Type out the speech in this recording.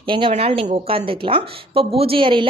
எங்கே வேணாலும் நீங்கள் உட்காந்துக்கலாம். இப்போ பூஜை அறையில்.